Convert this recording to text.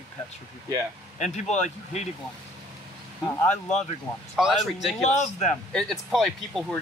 Pets for people. Yeah. And people are like, you hate iguanas. I love iguanas. Oh, that's ridiculous. I love them. It's probably people who are